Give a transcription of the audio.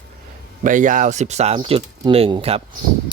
ใบยาว 13.1 ครับ